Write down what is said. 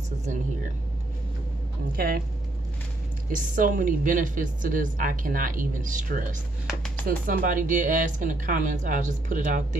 In here. Okay, there's so many benefits to this, I cannot even stress. Since somebody did ask in the comments, I'll just put it out there.